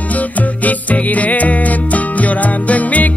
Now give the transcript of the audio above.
Y seguiré llorando en mi